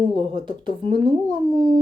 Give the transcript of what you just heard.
Тобто в минулому.